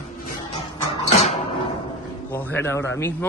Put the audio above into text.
Coger ahora mismo.